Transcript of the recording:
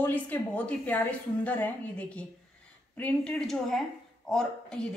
इसके बहुत ही प्यारे सुंदर हैं। ये देखिए प्रिंटेड जो है, और ये।